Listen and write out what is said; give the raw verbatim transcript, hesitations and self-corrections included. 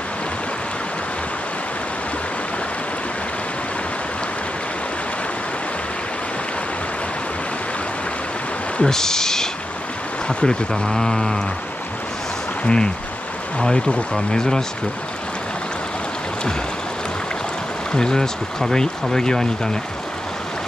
よし、隠れてたな。うん、ああいうとこか。珍しく珍しく壁、壁際にいたね。